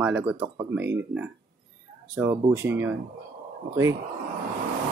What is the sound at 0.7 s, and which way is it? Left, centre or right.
Speech, centre.